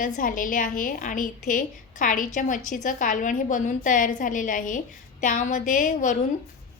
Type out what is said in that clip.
झालेले आहे आणि इथे खाडीच्या मच्छीचं कालवण हे बनवून तयार झालेलं आहे. त्यामध्ये वरून.